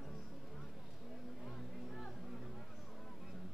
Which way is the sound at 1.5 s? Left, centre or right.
Centre.